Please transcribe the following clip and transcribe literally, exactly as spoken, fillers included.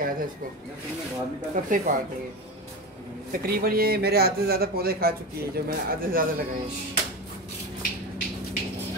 आया था इसको, तब से ही पाल रही है। तकरीबन ये मेरे आधे से ज़्यादा पौधे खा चुकी है जो मैं आधे से ज़्यादा लगाए हैं।